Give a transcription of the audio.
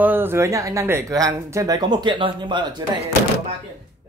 Dưới nhá, anh đang để cửa hàng trên đấy có một kiện thôi, nhưng mà ở dưới này có 3 kiện.